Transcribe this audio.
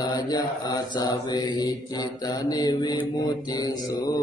āsavehi cittāni vimucciṃsu.